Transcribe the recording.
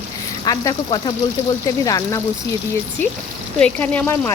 আর দেখো কথা বলতে বলতে আমি রান্না বসিয়ে দিয়েছি। তো এখানে আমার